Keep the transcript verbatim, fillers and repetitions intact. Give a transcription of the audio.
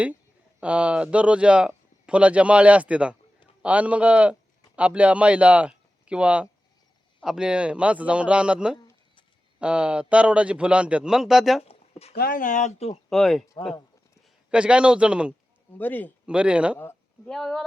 अं, दररोज या फुलाच्या माळ्या असतात आणि मग आपल्या महिला किंवा आपले माणसं जाऊन रानातनं अं, तारवडाची फुलं आणतात. मग तात्या? काय नाही, आल तू. होय, कशी काय नवचण मग? बरी. बरी आहे ना? देवा.